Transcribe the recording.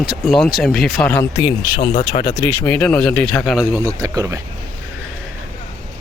Launch MV Farhan 3 সন্ধ্যা 6টা 30 মিনিটে নৌযানটি ঢাকা নদীবন্দর ত্যাগ করবে।